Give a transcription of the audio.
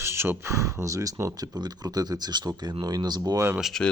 Щоб, звісно, типу, відкрутити ці штуки. Ну і не забуваємо, що є.